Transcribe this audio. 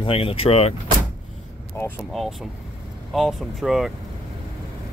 Everything in the truck. Awesome, awesome, awesome truck.